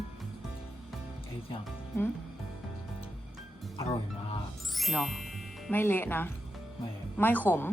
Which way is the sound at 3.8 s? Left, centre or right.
Centre.